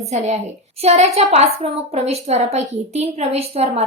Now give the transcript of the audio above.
झाले आहे. शहराच्या पाच प्रमुख प्रवेशद्वारापैकी तीन प्रवेशद्वार.